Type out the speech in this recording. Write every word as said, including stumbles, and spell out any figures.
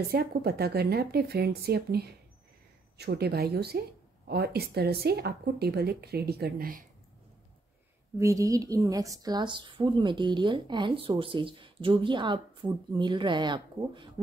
से आपको पता करना है अपने फ्रेंड से, अपने छोटे भाइयों से, और इस तरह से आपको टेबल एक रेडी करना है। We read in next class food material and sources. जो भी आप फूड मिल रहा है आपको।